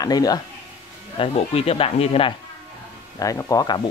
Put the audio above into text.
Đây nữa. Đây, bộ quy tiếp đạn như thế này. Đấy, nó có cả bộ.